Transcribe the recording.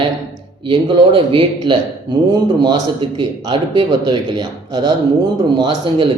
எங்களோட வீட்டில் 3 மாதத்துக்கு அடுப்பே பற்ற வைக்கலையாம். அதாவது 3 மாதங்களுக்கு.